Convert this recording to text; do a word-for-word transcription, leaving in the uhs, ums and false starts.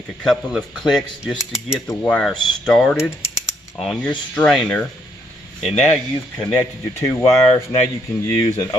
A couple of clicks just to get the wire started on your strainer. And now you've connected your two wires. Now you can use an